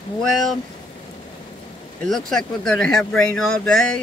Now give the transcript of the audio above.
Well, it looks like we're going to have rain all day.